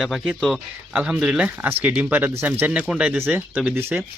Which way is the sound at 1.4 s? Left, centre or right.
Right.